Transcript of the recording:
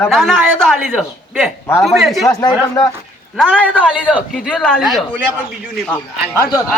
ના ના, એ તો હાલી જાઓ બે. તું મારા પર બે. વિશ્વાસ નહીં તમને? ના ના, એ તો હાલી જાઓ, કીધું એટલે હાલી જાઓ. બોલ્યા પણ બીજું નહીં બોલે. હા તો.